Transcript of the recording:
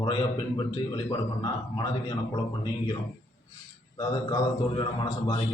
முறையாக பின்பற்றி வழிபாடு பண்ணால் மனரீதியான குழப்பம் நீங்கிரும். அதாவது காதல் தோல்வியான மனசு பாதிக்கும்.